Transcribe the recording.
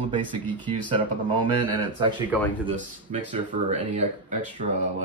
Basic EQ set up at the moment, and it's actually going to this mixer for any extra